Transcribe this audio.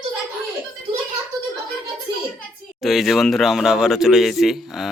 তো এই যে বন্ধুরা, আমরা আবারও চলে গেছি।